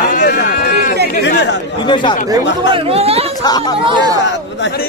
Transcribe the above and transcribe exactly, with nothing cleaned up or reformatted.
তিনে সাত।